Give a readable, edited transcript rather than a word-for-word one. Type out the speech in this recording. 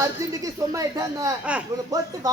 அர்ஜென்ட்டுக்கு சும்மா இட்டாங்க இவனை போட்டு.